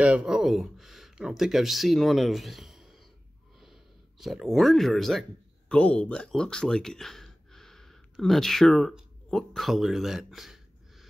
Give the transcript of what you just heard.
Have, oh, I don't think I've seen one of, is that orange or is that gold? That looks like it. I'm not sure what color that.